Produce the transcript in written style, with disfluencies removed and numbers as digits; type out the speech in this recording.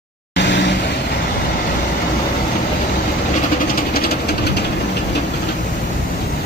(no speech)